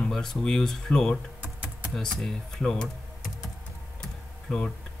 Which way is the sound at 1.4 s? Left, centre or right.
Centre.